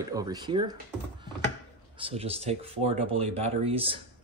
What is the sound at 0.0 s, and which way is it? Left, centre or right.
Speech, centre.